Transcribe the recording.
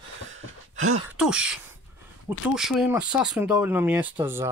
Tuš. U tušu ima sasvim dovoljno mjesta za